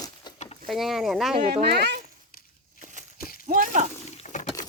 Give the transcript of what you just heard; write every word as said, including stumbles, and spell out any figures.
เป็นยังไงเนี่ยนั่งอยู่ตรงนี้ ม้วนบอก